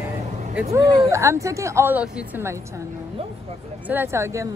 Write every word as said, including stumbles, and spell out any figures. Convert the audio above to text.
It's really good. I'm taking all of you to my channel. No problem. So that I'll get.